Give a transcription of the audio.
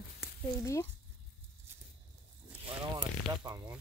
Baby. Well, I don't want to step on one.